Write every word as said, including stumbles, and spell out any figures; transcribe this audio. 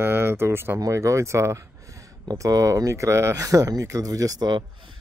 To już tam mojego ojca, no to Mikrę, Mikrę dwudziesto.